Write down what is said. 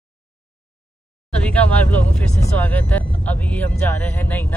सभी का हमारे ब्लॉग में फिर से स्वागत है। अभी हम जा रहे हैं नैना।